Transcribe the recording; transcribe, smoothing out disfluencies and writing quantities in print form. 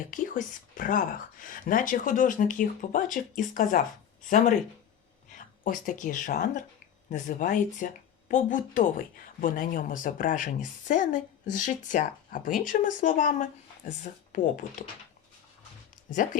Якихось справах, наче художник їх побачив і сказав: "Замри!" Ось такий жанр називається побутовий, бо на ньому зображені сцени з життя, або, іншими словами, з побуту.